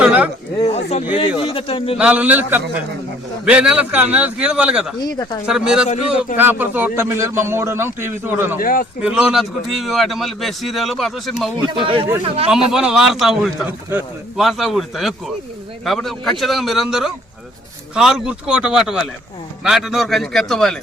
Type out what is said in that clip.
4 నెలలు కత్తే, బే నెలకి 6 నెలలకి ఈదవాలి కదా. సరే, మీరు అతుకు పేపర్ తోడటం, మీరు మమ్మ ఊడనం, టీవీ తూడనం. మీరు లోన్ అతుకు టీవీ వాటి మళ్ళీ బే సీరియల్ బాత సినిమా ఊడుతాం. మమ్మ పోన వార్త ఊడతాం, వార్త ఊడతాం ఎక్కువ. కాబట్టి ఖచ్చితంగా మీరందరూ కారు గుర్తుకు ఓట వాటవాలి, నాటి నోరు కంచి కెత్తవాలి.